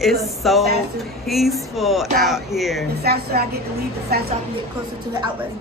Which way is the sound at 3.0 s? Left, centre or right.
Right.